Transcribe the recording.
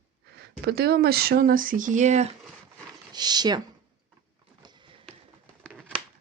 Подивимось, що у нас є ще.